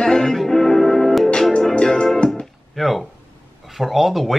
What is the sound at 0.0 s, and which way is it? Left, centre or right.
Music, centre.